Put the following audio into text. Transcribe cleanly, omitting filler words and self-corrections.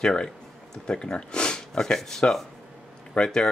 Stearate, the thickener. Okay, so right there.